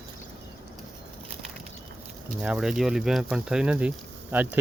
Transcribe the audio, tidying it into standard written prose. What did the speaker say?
ને આપણે હજી ઓલી ભેં પણ થઈ નથી, આજ થઈ.